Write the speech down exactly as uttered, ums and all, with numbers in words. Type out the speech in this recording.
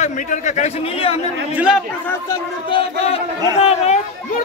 Metre का connection नहीं लिया हमने। जिला प्रशासन मुर्दाबाद, मुर्दाबाद।